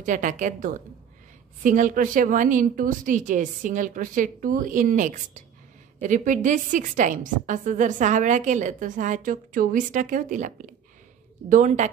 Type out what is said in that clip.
च्या टाक्यात दोन. Single crochet one in two stitches, single crochet two in next. Repeat this six times. असं जर सहा वेळा केलं तर सहा चोक 24 टाके होतील आपले. दोन टाके.